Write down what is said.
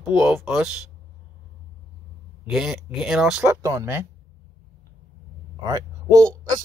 Of us getting our slept on, man. All right. Well, let's.